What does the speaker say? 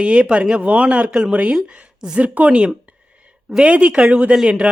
ஏ பாருங்க, வானார்க்கல் முறையில் ஜிர்கோனியம். வேதி கழுவுதல் என்றால்